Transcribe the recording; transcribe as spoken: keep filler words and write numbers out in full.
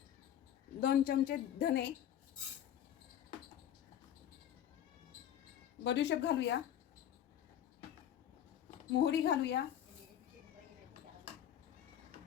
दोन चमचे धने, बडीशेप घालूया, मोहरी घालूया.